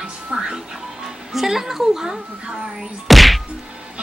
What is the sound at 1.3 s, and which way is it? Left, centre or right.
Speech, centre.